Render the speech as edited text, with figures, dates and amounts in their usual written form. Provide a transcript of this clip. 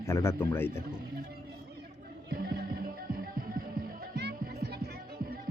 খেলাটা তোমরাই দেখো।